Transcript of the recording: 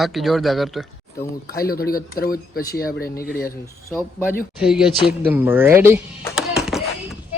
બાકી જોરદાર કરતો. તો હું ખાઈ લઉં થોડીક વાર તરબૂચ, પછી આપણે નીકળ્યા છું શોપ બાજુ. થઈ ગયા છે એકદમ રેડી.